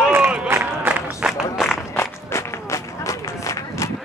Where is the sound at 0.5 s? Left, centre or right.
Right.